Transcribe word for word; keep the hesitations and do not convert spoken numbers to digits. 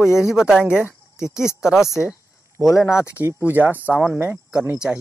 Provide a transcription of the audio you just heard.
ये भी बताएंगे कि किस तरह से भोलेनाथ की पूजा सावन में करनी चाहिए।